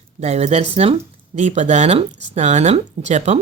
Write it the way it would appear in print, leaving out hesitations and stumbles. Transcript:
దైవ దర్శనం, దీపదానం, స్నానం, జపం.